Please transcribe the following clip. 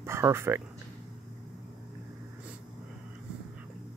Perfect.